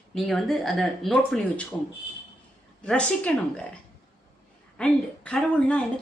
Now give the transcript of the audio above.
நீங்கள் வந்து அதை நோட் பண்ணி வச்சுக்கோங்க, ரசிக்கணுங்க. அண்ட் கடவுள்னா என்ன?